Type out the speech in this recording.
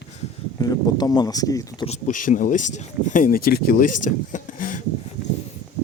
Вже по тому, наскільки тут розпущене листя, і не тільки листя.